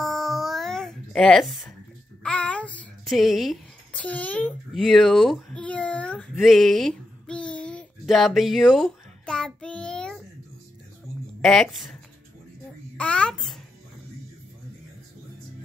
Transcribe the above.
R S S T T U U V V W W X X.